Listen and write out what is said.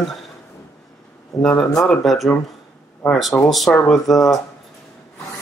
And then another bedroom. All right, so we'll start with the